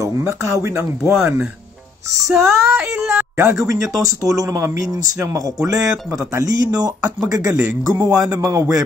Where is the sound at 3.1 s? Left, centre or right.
Right.